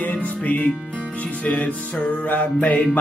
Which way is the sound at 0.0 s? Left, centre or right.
Left.